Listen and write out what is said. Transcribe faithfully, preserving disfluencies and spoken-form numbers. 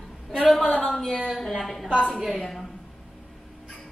Pero malamang near Malapit lang. Pasig area, no?